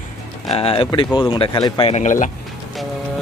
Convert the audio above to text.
எப்படி போகுது உங்களோட கலை பயணங்கள் எல்லாம்?